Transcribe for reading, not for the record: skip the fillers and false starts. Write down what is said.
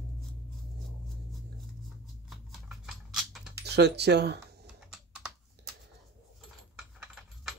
Trzecia.